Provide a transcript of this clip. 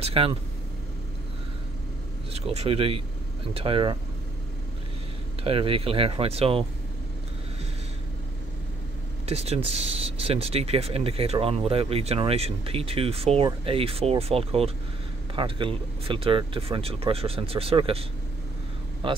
Scan. Just go through the entire vehicle here. Right, so distance since DPF indicator on without regeneration, P24A4 fault code, particle filter differential pressure sensor circuit. Well,